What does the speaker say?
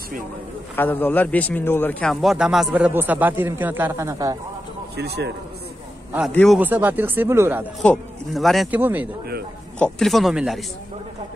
Qadrdonlar, 5000 dollar kam bor. Damas birda bo'lsa barter imkoniyatlari qanaqa? Kelishaveramiz. Ha, Devo bo'lsa barter qilsak bo'laveradi. Xo'p, variantga bo'lmaydi. Yo'q. Xo'p, telefon nomerlaringiz.